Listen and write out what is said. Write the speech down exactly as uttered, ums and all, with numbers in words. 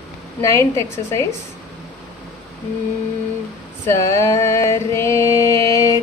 Ninth exercise. Sa re.